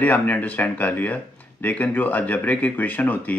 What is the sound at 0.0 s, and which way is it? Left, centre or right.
A man's voice, left.